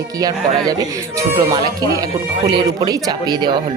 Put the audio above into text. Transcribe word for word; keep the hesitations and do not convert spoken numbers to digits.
কি আর করা যাবে, ছোটো মালাকে এখন খোলের উপরেই চাপিয়ে দেওয়া হলো।